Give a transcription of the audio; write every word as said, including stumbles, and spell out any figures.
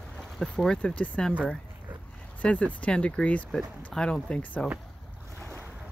The fourth of December. It says it's ten degrees, but I don't think so.